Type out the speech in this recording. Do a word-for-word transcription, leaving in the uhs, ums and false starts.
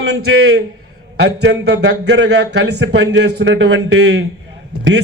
నుంచి అత్యంత దగ్గరగా కలిసి పనిచేస్తున్నటువంటి.